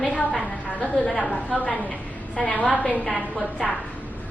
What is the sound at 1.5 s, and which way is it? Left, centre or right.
A woman's voice, left.